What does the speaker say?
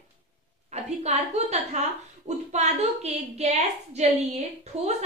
अभिकारकों तथा उत्पादों के गैस, जलीय, ठोस।